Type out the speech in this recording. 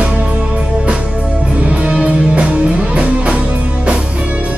(no speech)